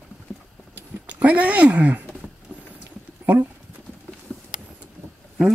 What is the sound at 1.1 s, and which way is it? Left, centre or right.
Speech, right.